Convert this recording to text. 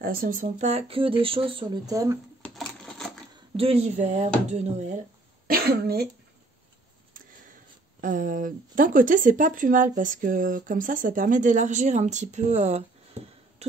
Ce ne sont pas que des choses sur le thème de l'hiver ou de Noël. Mais d'un côté, c'est pas plus mal parce que comme ça, ça permet d'élargir un petit peu tout.